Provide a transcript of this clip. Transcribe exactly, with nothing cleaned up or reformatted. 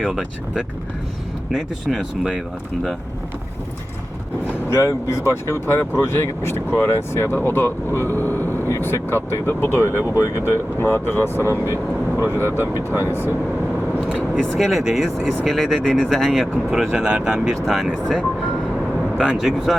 Yola çıktık. Ne düşünüyorsun bu ev hakkında? Yani biz başka bir tane projeye gitmiştik Querencia'da. O da e, yüksek katlıydı. Bu da öyle. Bu bölgede nadir rastlanan bir projelerden bir tanesi. İskele'deyiz. İskele'de denize en yakın projelerden bir tanesi. Bence güzel.